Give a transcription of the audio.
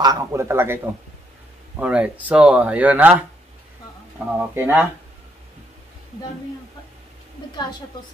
Ko na talaga ito. Alright. So, ayun na. Oo. Okay na? Dami nga. Nagkasya to.